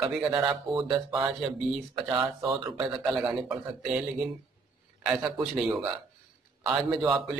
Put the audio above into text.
कभी कदार आपको 10, 5 या 20, 50, 100 रुपए तक का लगाने पड़ सकते हैं, लेकिन ऐसा कुछ नहीं होगा। आज मैं जो आपको